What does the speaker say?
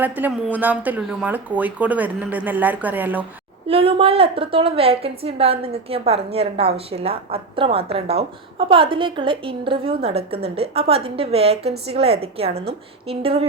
കേരളത്തിലെ മൂന്നാമത്തെ ലുലുമാൾ കോഴിക്കോട് വരുന്നുണ്ടെന്ന് എല്ലാവർക്കും അറിയാലോ. ലുലുമാളിൽ എത്രത്തോളം വേക്കൻസി ഉണ്ടാകുമെന്ന് നിങ്ങൾക്ക് ഞാൻ പറഞ്ഞു തരേണ്ട ആവശ്യമില്ല, അത്ര മാത്രം ഉണ്ടാവും. അപ്പോൾ അതിലേക്കുള്ള ഇന്റർവ്യൂ നടക്കുന്നുണ്ട്. അപ്പോൾ അതിന്റെ വേക്കൻസികൾ ഏതൊക്കെയാണെന്നും ഇന്റർവ്യൂ.